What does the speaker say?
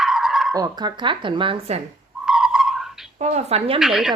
ออกคักๆ กันมาจั่งซั้น เพราะว่าฝันยามใดก็